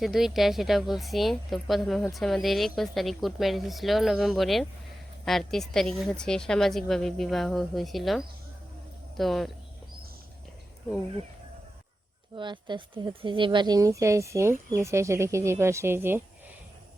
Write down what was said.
দুইটা সেটা বলছি। তো প্রথমে হচ্ছে আমাদের 21 তারিখ কোর্ট ম্যারেজ হয়েছিল নভেম্বরের, আর 30 তারিখে হচ্ছে সামাজিকভাবে বিবাহ হয়েছিল। তো তো আস্তে আস্তে হচ্ছে যে বাড়ির নিচে আইসি, নিচে এসে দেখি যে পাশে যে।